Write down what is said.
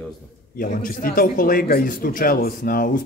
Jel vam čestitao kolega iz Two Cellos na